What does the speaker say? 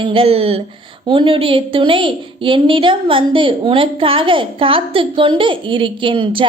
உன்னுடைய துணை என்னிடம் வந்து உனக்காக காத்து கொண்டு இருக்கின்றார்.